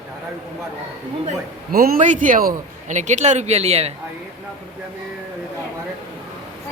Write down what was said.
ધારાવી કુંભાર. મુંબઈથી આવો અને કેટલા રૂપિયા લઈ આવ્યા? આ 1 લાખ રૂપિયા મેં મારે.